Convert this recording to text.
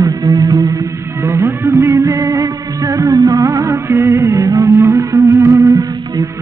तुम, बहुत मिले शर्मा के हम तुम। एक।